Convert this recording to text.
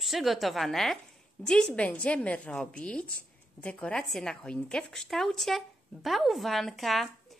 Przygotowane. Dziś będziemy robić dekorację na choinkę w kształcie bałwanka.